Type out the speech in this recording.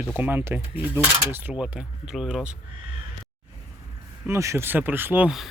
Документи і йду реєструвати другий раз. Ну що, все пройшло.